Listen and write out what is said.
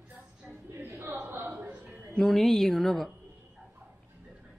ꯅꯣꯡ ꯅꯤꯅꯤ ꯌꯦꯡꯅꯅꯕ꯫